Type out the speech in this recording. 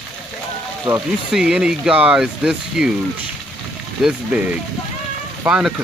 So if you see any guys this huge, this big, find a